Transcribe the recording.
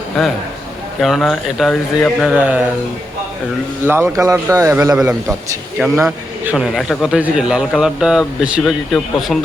হ্যাঁ, কেননা এটা হচ্ছে যে আপনার লাল কালারটা অ্যাভেলেবেল আমি পাচ্ছি। কেননা শোনেন একটা কথা হচ্ছে কি, লাল কালারটা বেশিরভাগই কেউ পছন্দ।